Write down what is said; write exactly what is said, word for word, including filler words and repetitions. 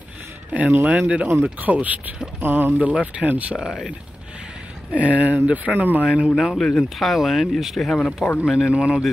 and landed on the coast on the left-hand side. And a friend of mine who now lives in Thailand used to have an apartment in one of these.